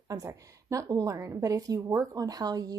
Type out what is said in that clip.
I'm sorry, not learn, but if you work on how you